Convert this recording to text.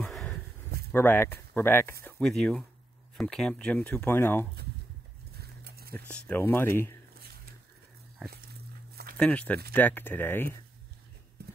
We're back. We're back with you from Camp Jim 2.0. It's still muddy. I finished the deck today.